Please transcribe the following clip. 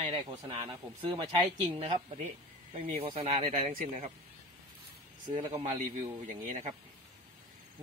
ไม่ได้โฆษณานะผมซื้อมาใช้จริงนะครับวันนี้ไม่มีโฆษณาใดๆทั้งสิ้นนะครับ ซื้อแล้วก็มารีวิวอย่างนี้นะครับ